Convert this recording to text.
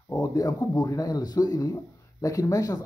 Oo dee aan ku boorinaa in la soo celiyo, laakiin meeshaas.